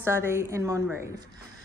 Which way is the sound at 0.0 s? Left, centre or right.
Centre.